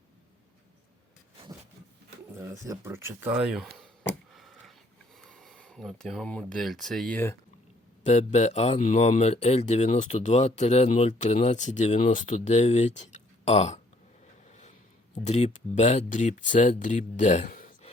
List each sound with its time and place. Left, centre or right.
2.3 s speech: centre
4.4 s a sound: centre
5.2 s speech: centre
8.0 s speech: left
15.1 s speech: left